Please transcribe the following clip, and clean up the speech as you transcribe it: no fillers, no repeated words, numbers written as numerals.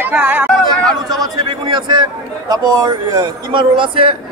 আলু চপ আছে, বেগুনি আছে, তারপর কিমা রোল আছে।